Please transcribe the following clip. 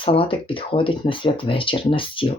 Салатик підходить на святвечір, на стіл.